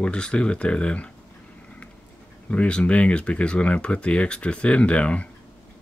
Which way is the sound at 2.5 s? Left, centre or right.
Centre.